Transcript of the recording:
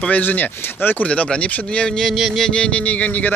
Powiedzieć, że nie. No ale kurde, dobra, nie.